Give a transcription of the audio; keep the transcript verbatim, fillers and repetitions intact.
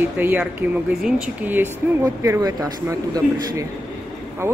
Какие-то яркие магазинчики есть. Ну вот первый этаж, мы оттуда пришли. А вот.